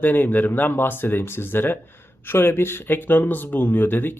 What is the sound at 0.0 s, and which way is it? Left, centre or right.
Speech, left.